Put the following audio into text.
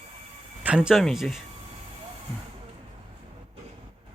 단점이지.